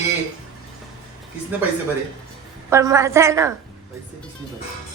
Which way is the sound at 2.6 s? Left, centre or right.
Centre.